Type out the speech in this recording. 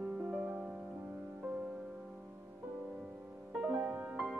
(no speech)